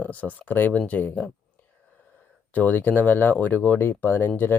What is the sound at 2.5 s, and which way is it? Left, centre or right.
Speech, left.